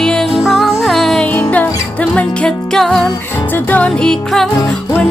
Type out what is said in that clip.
ยังร้องไห้อย่างเดิมแต่มันแค่การจะโดนอีกครั้งวัน